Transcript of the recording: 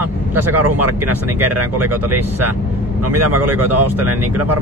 Tässä karhumarkkinassa niin kerään kolikoita lisää. No mitä mä kolikoita ostelen, niin kyllä varmaan.